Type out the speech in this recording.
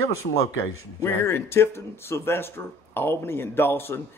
Give us some locations. We're here in Tifton, Sylvester, Albany, and Dawson.